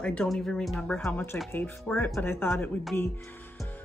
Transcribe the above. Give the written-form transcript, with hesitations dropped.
I don't even remember how much I paid for it, but I thought it would be